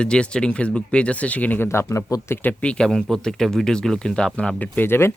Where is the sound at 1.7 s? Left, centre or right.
Left.